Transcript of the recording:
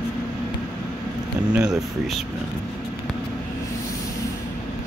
Another free spin.